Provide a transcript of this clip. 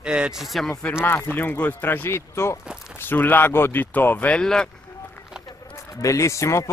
Ci siamo fermati lungo il tragitto sul lago di Tovel, bellissimo